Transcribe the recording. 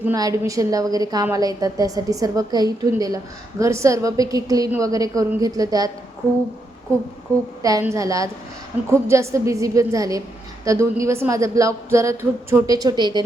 म्हणून ॲडमिशनला वगैरे कामाला येतात, त्यासाठी सर्व काही ठेवून दिलं. घर सर्वपैकी क्लीन वगैरे करून घेतलं. त्यात खूप खूप खूप टाईम झाला आज आणि खूप जास्त बिझी पण झाले. तर 2 दिवस माझा ब्लॉग जरा खूप छोटे छोटे येते.